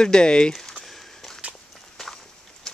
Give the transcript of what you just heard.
Day.